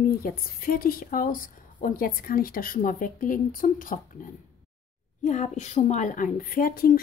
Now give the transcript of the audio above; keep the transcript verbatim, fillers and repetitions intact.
Mir jetzt fertig aus und jetzt kann ich das schon mal weglegen zum Trocknen. Hier habe ich schon mal einen fertigen.